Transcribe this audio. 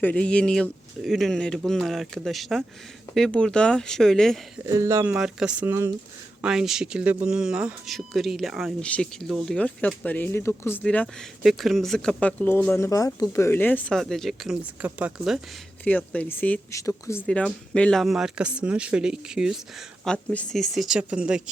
Şöyle yeni yıl ürünleri bunlar arkadaşlar. Ve burada şöyle Lam markasının aynı şekilde bununla şu gri ile aynı şekilde oluyor. Fiyatları 59 lira ve kırmızı kapaklı olanı var. Bu böyle sadece kırmızı kapaklı. Fiyatları ise 79 lira. Ve Lam markasının şöyle 260 cc çapındaki.